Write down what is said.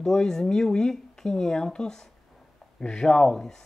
2.500 joules.